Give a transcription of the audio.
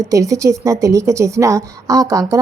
తెలిసి చేసినా తెలియక చేసినా ఆ కంకణ.